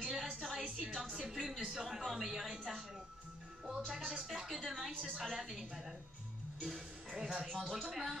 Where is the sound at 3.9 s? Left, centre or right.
Centre.